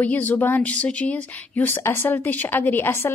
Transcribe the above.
یہِ زُبان چھِ سُہ چیٖز یُس اَصٕل تہِ چھِ، اگر یہِ اَصٕل۔